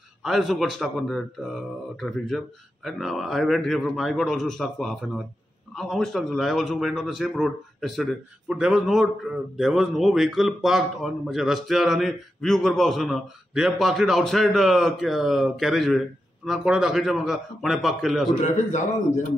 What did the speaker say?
I also got stuck on that traffic jam and I went here from, I got also stuck for half an hour. हांवूय stuck जालो. I also went on the same road yesterday, but there was no vehicle parked on म्हणजे रस्त्यार आनी view करपाक वचना. They have parked it outside carriage way. ना कोणा दाखयचें म्हाका कोणें पार्क केल्लें आसा. ट्रॅफिक जाला न्हू.